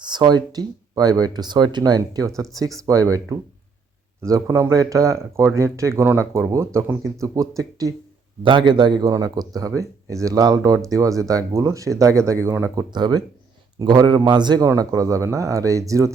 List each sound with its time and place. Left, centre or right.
0.0 s speech: centre
4.2 s a man's voice: centre